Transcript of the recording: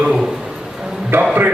Doctorate.